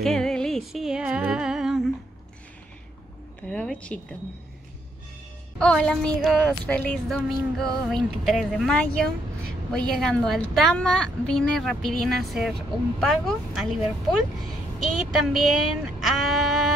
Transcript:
¡Qué delicia! Provechito. Hola amigos, feliz domingo 23 de mayo. Voy llegando al Tama, vine rapidín a hacer un pago a Liverpool y también a